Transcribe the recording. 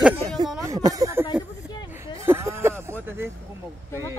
No, yo no lo voy a tomar de una playa, pues si quieren ustedes. Ah, bote sí es como que.